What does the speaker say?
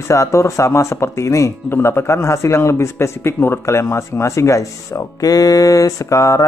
Bisa atur sama seperti ini untuk mendapatkan hasil yang lebih spesifik menurut kalian masing-masing guys. Oke, sekarang.